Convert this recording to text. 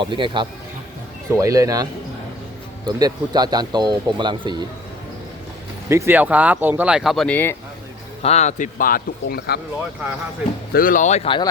หรือไงครับ สวยเลยนะ สมเด็จพุทธาจารย์โตพรหมรังสี บิ๊กเซียวครับ องค์เท่าไหร่ครับวันนี้50 บาททุกองค์นะครับ 100ขาย50 ซื้อ100ขายเท่าไหร่